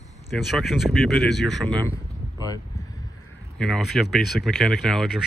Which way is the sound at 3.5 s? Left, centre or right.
Centre.